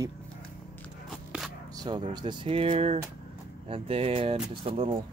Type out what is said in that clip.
So there's this here, and then just a little